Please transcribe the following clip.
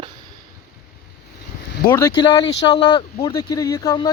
Buradakiler inşallah buradakileri yıkanlar.